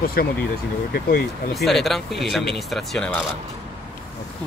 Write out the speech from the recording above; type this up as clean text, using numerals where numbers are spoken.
Possiamo dire, sindaco, perché poi alla fine Stare tranquilli, l'amministrazione va avanti.